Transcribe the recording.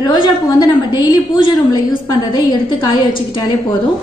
ரோஜா பூ வந்து நம்ம டெய்லி பூஜை ரூம்ல யூஸ் பண்றதை எடுத்து காய வச்சுக்கிட்டாலே போதும்.